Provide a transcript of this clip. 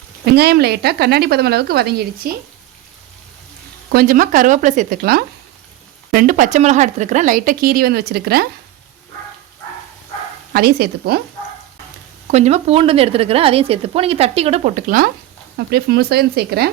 வெங்காயம் லைட்டாக கண்ணாடி பதம் அளவுக்கு வதங்கிடுச்சு. கொஞ்சமாக கருவேப்பிலை சேர்த்துக்கலாம். 2 பச்சை மிளகா எடுத்துருக்கிறேன், லைட்டாக கீரி வந்து வச்சுருக்கிறேன், அதையும் சேர்த்துப்போம். கொஞ்சமாக பூண்டு வந்து எடுத்துருக்கிறேன், அதையும் சேர்த்துப்போம். நீங்கள் தட்டி கூட போட்டுக்கலாம். அப்படியே முழுசாக வந்து சேர்க்குறேன்.